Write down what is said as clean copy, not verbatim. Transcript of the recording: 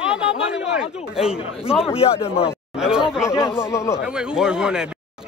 Hey, we out there, motherfucker. Look. Morris won that.